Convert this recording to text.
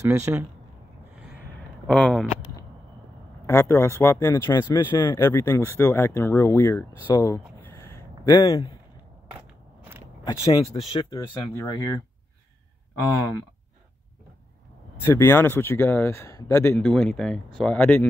Transmission. After I swapped in the transmission, everything was still acting real weird. So then I changed the shifter assembly right here. To be honest with you guys, that didn't do anything. So I didn't.